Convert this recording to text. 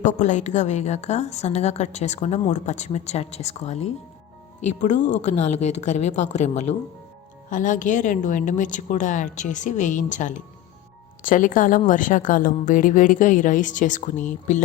పప్పు లైట్గా వేగాక సన్నగా కట్ చేసుకున్న 3 పచ్చిమిర్చి యాడ్ చేసుకోవాలి. ఇప్పుడు ఒక 4-5 కరివేపాకు రెమ్మలు, అలాగే 2 ఎండుమిర్చి కూడా యాడ్ చేసి వేయించాలి. చలికాలం వర్షాకాలం వేడివేడిగా ఈ రైస్ చేసుకుని పిల్లలు.